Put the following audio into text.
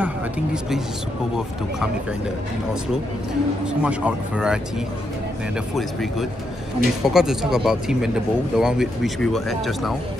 I think this place is super worth to come if you're in Oslo. So much variety and the food is pretty good. We forgot to talk about Team Wendelboe, the one which we were at just now.